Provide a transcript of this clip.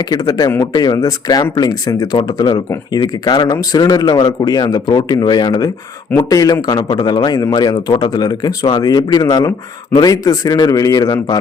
கிட்டத்தட்ட முட்டையை வந்து ஸ்கிராம்பிளிங் செஞ்ச தோட்டத்தில் இருக்கும். இதுக்கு காரணம் சிறுநீரில் வரக்கூடிய அந்த புரோட்டீன் நுரையானது முட்டையிலும் காணப்படுறதால தான் இந்த மாதிரி அந்த தோட்டத்தில் இருக்குது. ஸோ அது எப்படி இருந்தாலும் நுரைத்து சிறுநீர் வெளியேறுதான்.